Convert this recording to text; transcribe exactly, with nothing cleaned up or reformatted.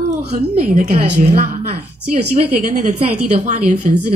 很美的感觉，浪漫。所以有机会可以跟那个在地的花莲粉丝。